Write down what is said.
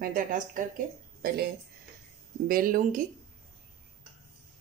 मैदा dust करके पहले bell लूँगी।